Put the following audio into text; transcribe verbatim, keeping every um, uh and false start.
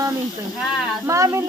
मामींचं मामी.